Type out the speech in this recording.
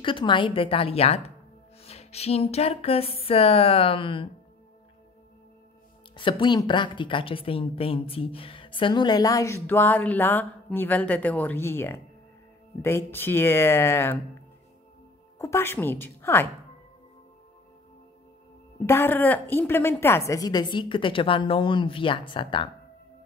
Cât mai detaliat și încearcă să pui în practică aceste intenții, să nu le lași doar la nivel de teorie. Deci, cu pași mici, hai! Dar implementează zi de zi câte ceva nou în viața ta.